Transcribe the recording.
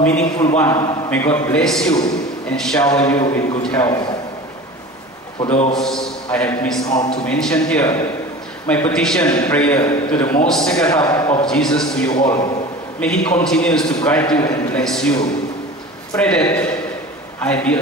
Meaningful one. May God bless you and shower you with good health. For those I have missed out to mention here, my petition, prayer to the Most Sacred Heart of Jesus to you all. May He continues to guide you and bless you. Pray that I be